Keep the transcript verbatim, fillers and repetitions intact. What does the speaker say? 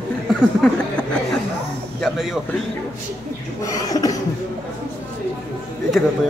Ya me dio frío. Es que te estoy